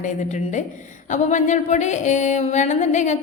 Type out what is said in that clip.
ചെയ്തിട്ടുണ്ട്. അപ്പോൾ മഞ്ഞൾപ്പൊടി വേണമെന്നുണ്ടെങ്കിൽ.